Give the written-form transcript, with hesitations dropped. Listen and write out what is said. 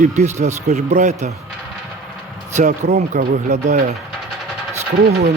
І після скотчбрайта ця кромка виглядає скруглено.